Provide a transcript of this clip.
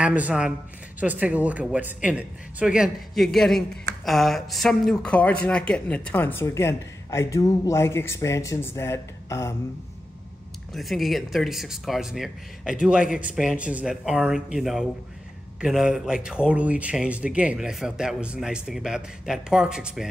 Amazon. So let's take a look at what's in it. So again, you're getting some new cards. You're not getting a ton. So again, I do like expansions that, I think you're getting 36 cards in here. I do like expansions that aren't, you know, gonna like totally change the game. And I felt that was the nice thing about that Parks expansion.